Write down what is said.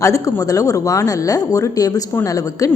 அதுக்கு முதல்ல ஒரு வாணலில் 1 டேபிள் ஸ்பூன் அளவுக்கு